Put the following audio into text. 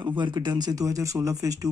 Work done से 2016 phase 2।